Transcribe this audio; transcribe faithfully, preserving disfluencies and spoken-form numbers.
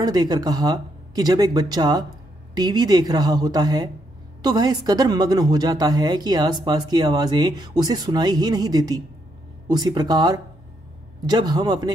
देकर कहा कि जब एक बच्चा टीवी देख रहा होता है तो वह इस कदर मग्न हो जाता है कि आसपास की आवाज़ें उसे सुनाई ही नहीं देती। उसी प्रकार जब हम अपने।